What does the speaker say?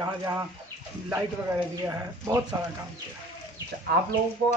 जहाँ जहाँ लाइट वगैरह दिया है, बहुत सारा काम किया है। अच्छा, आप लोगों को।